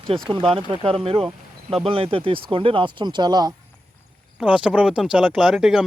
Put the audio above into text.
చేసుకున్న దాని ప్రకారం మీరు డబ్బులను అయితే తీసుకోండి. రాష్ట్ర ప్రభుత్వం చాలా క్లారిటీగా.